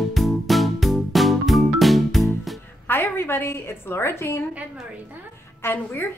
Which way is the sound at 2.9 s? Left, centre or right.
Left.